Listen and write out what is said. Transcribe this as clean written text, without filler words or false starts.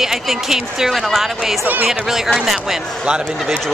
I think, came through in a lot of ways, but we had to really earn that win. A lot of individual.